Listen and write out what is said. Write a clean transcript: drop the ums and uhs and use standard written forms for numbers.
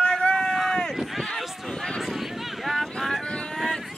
Pirates! Yeah, Pirates!